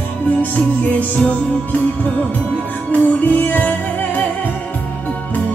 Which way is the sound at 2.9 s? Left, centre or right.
Left.